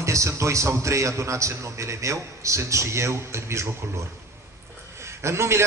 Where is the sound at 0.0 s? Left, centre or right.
Right.